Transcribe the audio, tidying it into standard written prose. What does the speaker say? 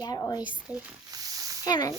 Yer orası. Hemen.